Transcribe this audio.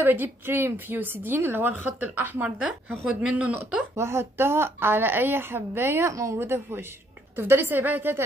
بجيب كريم فيوسيدين اللي هو الخط الأحمر ده، هاخد منه نقطة واحطها على اي حبايه موجودة في وشك. تفضلي سايباها كده.